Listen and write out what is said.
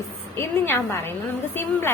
ഇന്ന് ഞാൻ പറയുന്നത് നമുക്ക് സിമ്പിൾ.